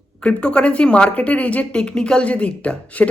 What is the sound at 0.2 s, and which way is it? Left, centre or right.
A woman's voice, left.